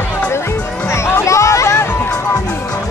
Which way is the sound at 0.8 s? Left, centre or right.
Left.